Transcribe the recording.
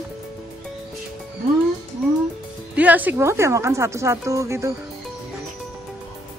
Dia asik banget ya makan satu-satu gitu.